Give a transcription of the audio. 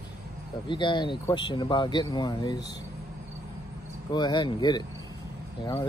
So if you got any question about getting one of these, go ahead and get it. You know,